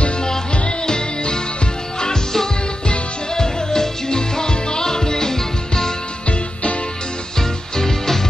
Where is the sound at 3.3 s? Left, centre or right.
Centre.